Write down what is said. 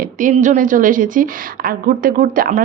তিনজনে চলে এসেছি। আর ঘুরতে ঘুরতে আমরা।